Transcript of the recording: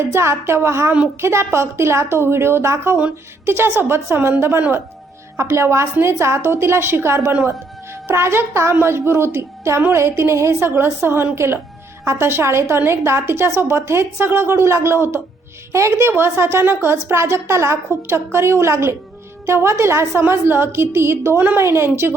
जात तेव्हा हा मुख्याध्यापक तिला तो व्हिडिओ दाखवून तिच्यासोबत संबंध बनवत. आपल्या वासनेचा तो तिला शिकार बनवत. प्राजक्ता मजबूर होती, त्यामुळे तिने हे सगळं सहन केलं. आता शाळेत अनेकदा तिच्यासोबत हेच सगळं घडू लागलं होतं. एक दिवस अचानकच प्राजक्ताला खूप चक्कर येऊ लागले. तेव्हा तिला समजलं की ती 2 महिन्यांची.